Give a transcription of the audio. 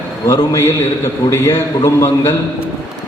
வறுமையில் இருக்கக்கூடிய குடும்பங்கள்.